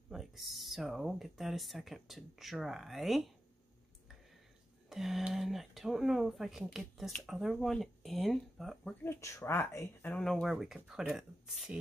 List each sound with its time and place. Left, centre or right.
0.1 s speech: centre
4.8 s speech: centre
9.0 s speech: left
10.1 s speech: centre
10.4 s speech: centre